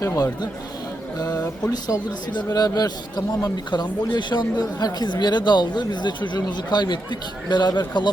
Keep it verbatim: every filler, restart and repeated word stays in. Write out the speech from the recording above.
Vardı. Ee, polis saldırısıyla beraber tamamen bir karambol yaşandı. Herkes bir yere dağıldı. Biz de çocuğumuzu kaybettik. Beraber kalamadık.